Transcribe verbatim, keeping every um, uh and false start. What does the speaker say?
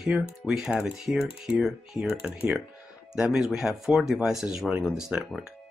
Here, we have it here, here, here, and here. That means we have four devices running on this network.